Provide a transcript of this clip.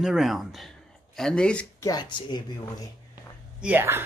Around, and there's cats everywhere. Yeah.